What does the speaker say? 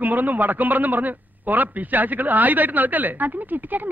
പുറന്നും വടക്കും പുറന്നും പറഞ്ഞ് കുറെ പിശാചുക്കൾ ആയുധായിട്ട് നടക്കല്ലേ. അതിന് ചിട്ടിച്ചേട്ടൻ.